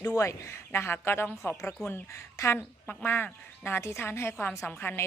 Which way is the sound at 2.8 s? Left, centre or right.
Left.